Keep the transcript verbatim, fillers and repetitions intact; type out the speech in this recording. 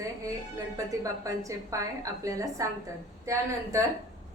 हे गणपती बाप्पांचे पाय आपल्याला सांगतात. त्यानंतर.